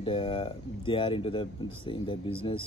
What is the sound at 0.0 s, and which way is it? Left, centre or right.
A man's voice, centre.